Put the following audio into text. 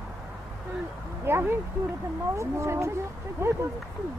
Ja wiem, który ten mały. No.